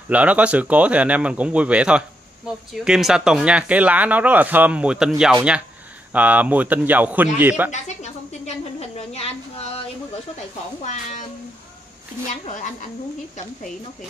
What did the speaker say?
Lỡ nó có sự cố thì anh em mình cũng vui vẻ thôi. Kim Sa Tùng nha, cái lá nó rất là thơm, mùi tinh dầu nha. Mùi tinh dầu khuynh diệp á. Em đã xác nhận thông tin cho anh Hình Hình rồi nha anh. Em mới gửi số tài khoản qua tin nhắn rồi anh. Anh muốn hiếp Cẩm Thị nó khỏe.